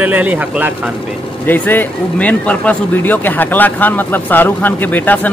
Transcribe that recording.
ले हकला खान पे, जैसे वो मेन पर्पस वो वीडियो के हकला खान मतलब शाहरुख खान के बेटा से।